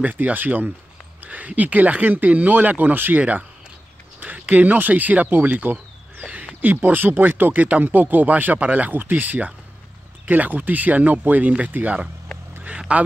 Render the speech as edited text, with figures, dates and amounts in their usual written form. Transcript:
Investigación y que la gente no la conociera, que no se hiciera público y por supuesto que tampoco vaya para la justicia, que la justicia no puede investigar.